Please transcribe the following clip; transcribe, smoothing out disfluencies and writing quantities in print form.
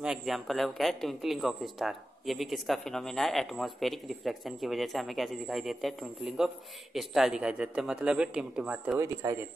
में एग्जाम्पल है वो क्या है, twinkling of star. ये भी किसका फिनोमिना है, एटमॉस्फेरिक रिफ्लेक्शन की वजह से हमें कैसे दिखाई देते हैं, twinkling of star दिखाई देते हैं, मतलब ये टिमटिमाते हुए दिखाई देते हैं।